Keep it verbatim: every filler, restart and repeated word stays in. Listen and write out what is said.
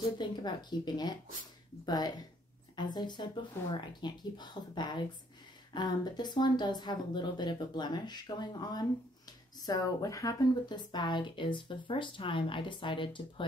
Did think about keeping it, but as I've said before, I can't keep all the bags. Um, but this one does have a little bit of a blemish going on. So what happened with this bag is for the first time, I decided to put